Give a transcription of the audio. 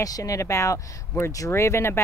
Passionate about, we're driven about.